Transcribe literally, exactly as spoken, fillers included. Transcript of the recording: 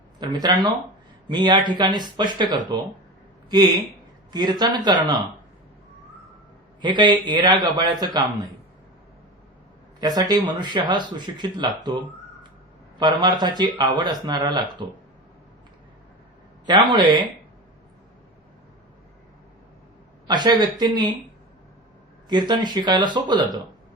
तर मित्रांनो, मी या ठिकाणी स्पष्ट करतो की कीर्तन करणं हे काही एरा गबाळ्याचं काम नाही. त्यासाठी मनुष्य हा सुशिक्षित लागतो, परमार्थाची आवड असणारा लागतो. त्यामुळे अशा व्यक्तींनी कीर्तन शिकायला सोपं जातं.